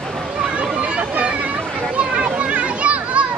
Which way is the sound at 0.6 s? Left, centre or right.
Right.